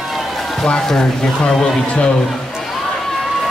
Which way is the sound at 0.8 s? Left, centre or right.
Centre.